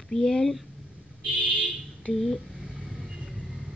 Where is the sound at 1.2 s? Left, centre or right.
Right.